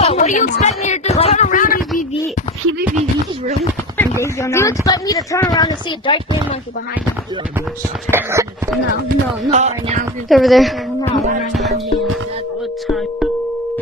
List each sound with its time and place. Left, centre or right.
0.0 s a sound: left
4.0 s speech: centre
8.1 s speech: centre
9.5 s speech: right
10.2 s a woman's voice: centre
12.8 s speech: centre